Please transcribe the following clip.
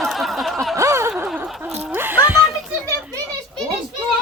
Babam bitirdi. Finish, finish, finish.